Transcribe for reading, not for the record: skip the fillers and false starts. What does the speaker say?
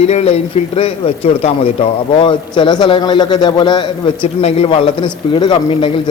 Line filter വെച്ച് കൊടുത്താൽ മതി കേട്ടോ. അപ്പോൾ ചില സ്ഥലങ്ങളിലൊക്കെ ഇതേപോലെ വെച്ചിട്ടുണ്ടെങ്കിൽ വെള്ളത്തിന് സ്പീഡ് കമ്മി ഉണ്ടെങ്കിൽ.